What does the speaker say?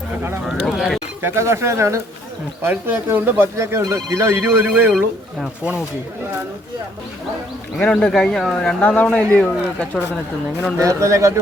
ചക്ക കർഷകനാണ്. പഴുത്ത ചക്കയുണ്ട്, പച്ച ചക്കയുണ്ട്. കിലോ 20 രൂപയേ ഉള്ളൂ. ഫോൺ നോക്കി. എങ്ങനെയുണ്ട്? കഴിഞ്ഞ രണ്ടാം തവണ ഇല്ലേ കച്ചവടത്തിന് എത്തുന്നത്? എങ്ങനെയുണ്ട്? നേരത്തേക്കാട്ടി.